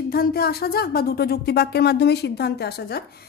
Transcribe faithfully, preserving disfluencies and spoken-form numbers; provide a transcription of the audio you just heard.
সিদ্ধান্তে আসা যাক বা দুটো যুক্তিবাক্যের মাধ্যমে সিদ্ধান্তে আসা যাক।